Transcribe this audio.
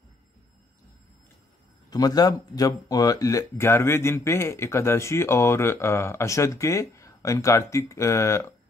तो मतलब जब 11वें दिन पे एकादशी और अशद के इन कार्तिक।